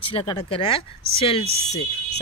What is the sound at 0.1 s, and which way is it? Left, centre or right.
Speech, centre.